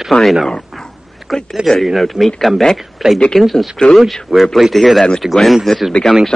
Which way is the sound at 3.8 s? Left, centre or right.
Left.